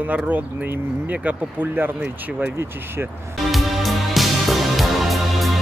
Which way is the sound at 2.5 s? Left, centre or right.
Right.